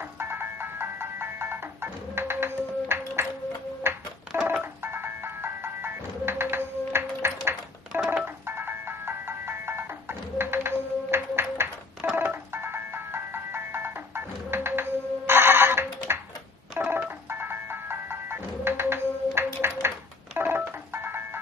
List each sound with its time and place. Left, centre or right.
0.0 s music: right
3.9 s telephone: right
4.3 s music: right
7.9 s telephone dialing: centre
8.5 s music: right